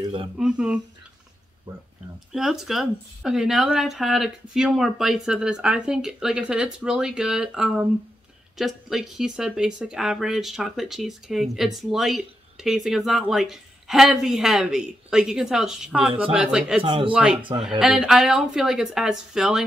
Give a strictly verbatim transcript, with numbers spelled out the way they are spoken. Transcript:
Mm-hmm. But, yeah. Yeah, it's good. Okay, now that I've had a few more bites of this, I think, like I said, it's really good. Um, just like he said, basic average chocolate cheesecake. Mm-hmm. It's light tasting. It's not like heavy, heavy. Like you can tell it's chocolate, but Yeah, it's not, it's like it's, it's not, light. It's not, it's not heavy. And it, I don't feel like it's as filling.